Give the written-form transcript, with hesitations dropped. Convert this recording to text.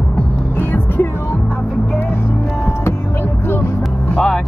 Is cool. Thank you. Bye.